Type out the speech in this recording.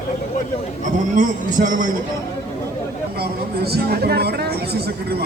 അപ്പൊ ഒന്ന് വിശാലമായി നിൽക്കണം. ഉണ്ടാവണം. AC മെമ്പർമാർ, LC സെക്രട്ടറിമാർ.